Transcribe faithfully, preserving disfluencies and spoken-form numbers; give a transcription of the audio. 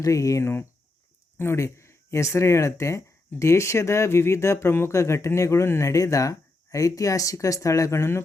ಏನು? ನೋಡಿ, ಹೆಸರು ಹೇಳುತ್ತೆ, ದೇಶದ ವಿವಿಧ ಪ್ರಮುಖ ಘಟನೆಗಳು ನಡೆದ ಐತಿಹಾಸಿಕ ಸ್ಥಳಗಳನ್ನು.